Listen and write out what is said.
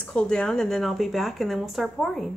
Cool down, and then I'll be back and then we'll start pouring.